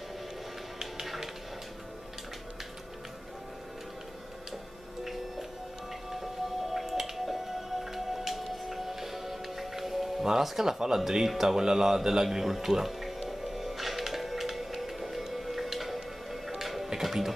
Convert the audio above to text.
Ma la scala fa la dritta, quella là dell'agricoltura. Hai capito?